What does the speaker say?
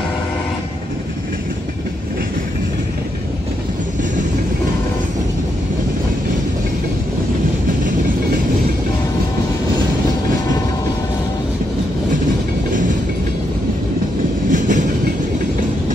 (no speech)